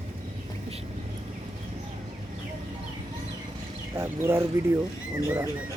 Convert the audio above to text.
ঘোরার ভিডিও বন্ধুরা।